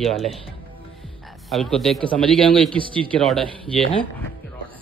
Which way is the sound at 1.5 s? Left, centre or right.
Centre.